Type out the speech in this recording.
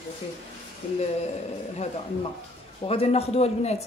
فيه هذا الماء. وغادي ناخذوها البنات.